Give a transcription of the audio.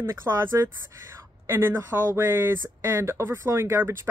In the closets and in the hallways and overflowing garbage.